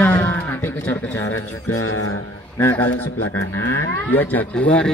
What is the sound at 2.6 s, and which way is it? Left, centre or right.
Speech, left.